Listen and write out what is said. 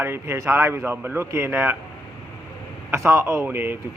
တွေဖယ်ရှားလိုက်ပြီဆိုတော့မလွတ်ကင်းတဲ့အဆောက်အအုံတွေသူ။